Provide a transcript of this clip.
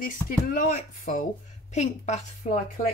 This delightful pink butterfly collection.